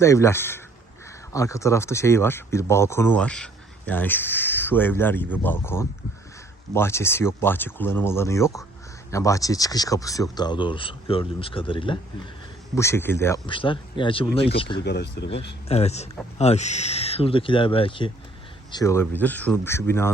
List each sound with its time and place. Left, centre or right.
0.0 s speech: centre
14.8 s speech: left
15.7 s speech: centre